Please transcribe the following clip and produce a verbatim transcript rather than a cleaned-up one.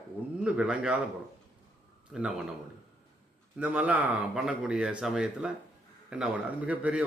ஒன்றும் விளங்காத படம். என்ன பண்ண முடியும்? இந்த மாதிரிலாம் பண்ணக்கூடிய சமயத்தில் என்ன பண்ண, அது மிகப்பெரிய.